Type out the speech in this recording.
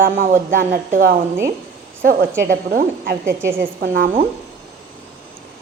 వద్దా అన్నట్టుగా ఉంది. సో వచ్చేటప్పుడు అవి తెచ్చేసేసుకున్నాము.